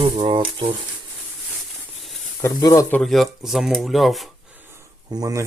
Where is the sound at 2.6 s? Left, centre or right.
Left.